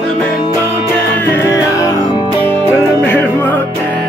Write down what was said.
The Mid-Monkey, the Mid-Monkey.